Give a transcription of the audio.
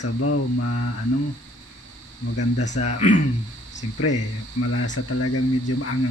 Sabaw, maganda sa siyempre malasa talagang medyo maanghang.